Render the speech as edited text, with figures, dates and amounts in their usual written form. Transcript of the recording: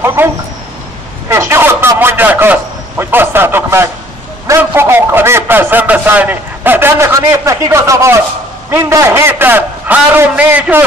Fogunk, és nyugodtan mondják azt, hogy basszátok meg, nem fogunk a néppel szembeszállni, mert ennek a népnek igaza van. Minden héten 3, 4, 5.